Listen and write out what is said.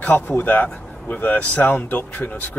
Couple that with a sound doctrine of Scripture.